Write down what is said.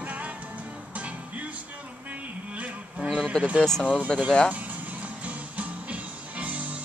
A little bit of this and a little bit of that.